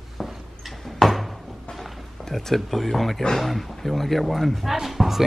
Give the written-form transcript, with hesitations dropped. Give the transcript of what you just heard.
That's it, Blue. You only get one. You only get one.